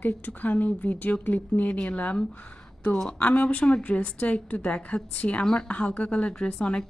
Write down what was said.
একটুখানি video clip নিয়ে নিলাম। তো আমি অবশ্য আমার ড্রেসটা একটু দেখাচ্ছি। আমার হালকা কালার ড্রেস অনেক।